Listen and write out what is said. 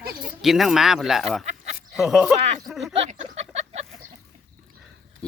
กินทั้งหมาพุ่นละวะ